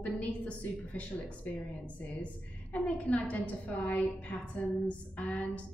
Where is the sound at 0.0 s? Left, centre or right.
Left.